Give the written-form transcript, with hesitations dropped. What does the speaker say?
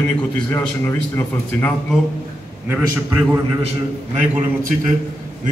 Споменикот изгледаше навистина фасцинантно, не беше преголем, не беше најголем од сите, но